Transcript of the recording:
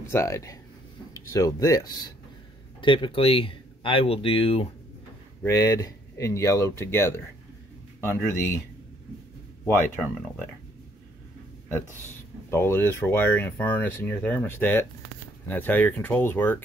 Side. So this, typically I will do red and yellow together under the Y terminal there. That's all it is for wiring a furnace and your thermostat, and that's how your controls work.